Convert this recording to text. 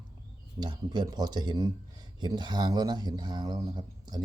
นะเพื่อนๆพอจะเห็นทางแล้วนะเห็นทางแล้วนะครับอัน